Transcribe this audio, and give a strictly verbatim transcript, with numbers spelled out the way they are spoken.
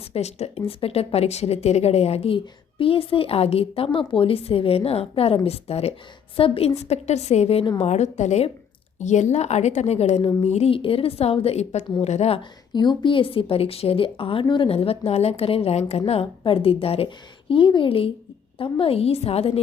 Inspector inspector ಪರೀಕ್ಷೆಯಲ್ಲಿ ತೇರ್ಗಡೆಯಾಗಿ P S I ಆಗಿ ತಮ್ಮ ಪೊಲೀಸ್ ಸೇವೆಯನ್ನು ಪ್ರಾರಂಭಿಸ್ತಾರೆ. ಸಬ್ ಇನ್ಸ್ಪೆಕ್ಟರ್ ಸೇವೆಯನ್ನು ಮಾಡುತ್ತಲೇ ಎಲ್ಲ ಅಡೆತಡೆಗಳನ್ನು ಮೀರಿ ಎರಡು ಸಾವಿರದ ಇಪ್ಪತ್ತ್ಮೂರರ U P S C ಪರೀಕ್ಷೆಯಲ್ಲಿ ಆರುನೂರ ನಲವತ್ತ್ನಾಲ್ಕನೇ ರ್ಯಾಂಕನ್ನು ಪಡೆದಿದ್ದಾರೆ. ಈ ವೇಳೆ ತಮ್ಮ ಈ ಸಾಧನೆ.